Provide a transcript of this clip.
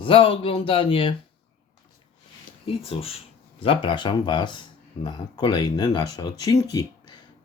Za oglądanie. I cóż, zapraszam Was na kolejne nasze odcinki.